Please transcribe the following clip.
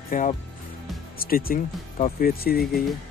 आप स्टिचिंग काफ़ी अच्छी दी गई है।